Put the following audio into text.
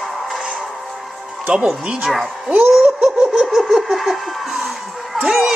Double knee drop. Ooh! Damn!